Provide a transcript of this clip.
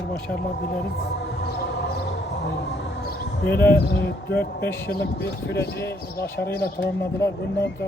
Başarılar dileriz. Böyle 4-5 yıllık bir süreci başarıyla tamamladılar. Bundan